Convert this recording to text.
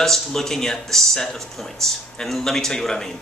Just looking at the set of points. And let me tell you what I mean.